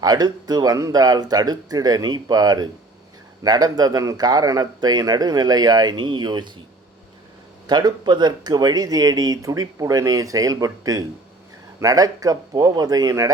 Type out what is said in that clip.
அடுத்து வந்தால் தடுத்திட நீ பாரு. நடந்ததன் காரணத்தை நடுநிலையாய் நீ யோசி. தடுப்பதற்கு வழி தேடி துடிப்புடனே செயல்பட்டு நடக்கப் போவதை.